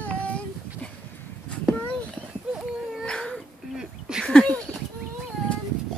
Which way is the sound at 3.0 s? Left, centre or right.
Centre.